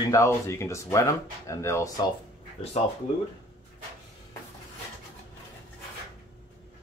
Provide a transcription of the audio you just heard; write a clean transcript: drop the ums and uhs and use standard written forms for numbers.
Dowels, you can just wet them and they're self-glued.